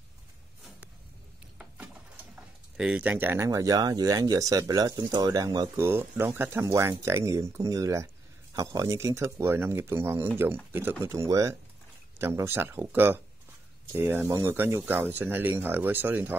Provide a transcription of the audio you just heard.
Thì trang trại Nắng và Gió dự án GC Plus chúng tôi đang mở cửa đón khách tham quan, trải nghiệm cũng như là học hỏi những kiến thức về nông nghiệp tuần hoàn ứng dụng, kỹ thuật nuôi trồng quế, trồng rau sạch hữu cơ. Thì mọi người có nhu cầu thì xin hãy liên hệ với số điện thoại.